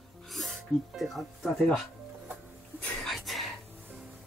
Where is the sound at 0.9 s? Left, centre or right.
Centre.